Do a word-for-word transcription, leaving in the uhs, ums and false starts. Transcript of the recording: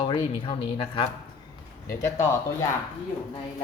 มีเท่านี้นะครับ เดี๋ยวจะต่อตัวอย่างที่อยู่ใน